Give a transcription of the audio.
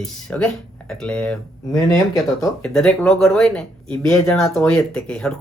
Okay, એટલે મેં એને એમ કહેતો હતો કે દરેક વ્લોગર હોય ને એ બે જણા તો હોય જ તે કે.